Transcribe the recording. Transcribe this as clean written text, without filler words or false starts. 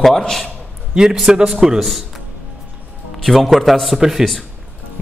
Corte e ele precisa das curvas que vão cortar essa superfície.